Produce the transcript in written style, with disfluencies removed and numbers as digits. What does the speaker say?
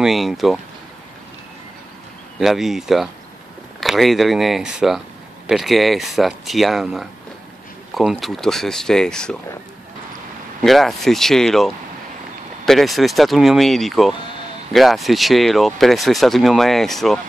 Momento, la vita, credere in essa, perché essa ti ama con tutto se stesso. Grazie cielo per essere stato il mio medico, grazie cielo per essere stato il mio maestro.